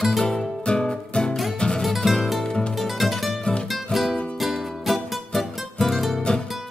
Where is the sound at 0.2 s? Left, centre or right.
Left.